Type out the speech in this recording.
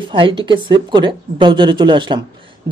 ফাইলটিকে সেভ করে ব্রাউজারে চলে আসলাম।